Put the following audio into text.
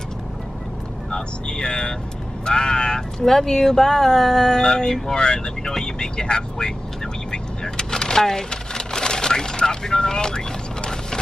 I'll see ya. Bye. Love you. Bye. Love you more. Let me know when you make it halfway, and then when you make it there. All right. Are you stopping at all, or are you just going?